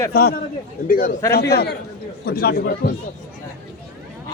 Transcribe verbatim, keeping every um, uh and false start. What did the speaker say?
Sir. MP గారు. Sir, MP గారు. కొద్దిగా అటు పట్టుకోండి.